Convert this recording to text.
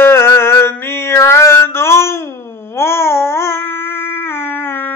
عدو.